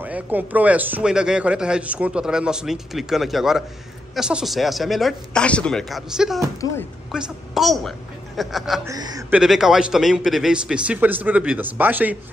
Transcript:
É, comprou, é sua, ainda ganha R$ 40 de desconto através do nosso link, clicando aqui agora. É só sucesso, é a melhor taxa do mercado. Você tá doido? Coisa boa! PDV Kwai também, um PDV específico para distribuir bebidas. Baixa aí.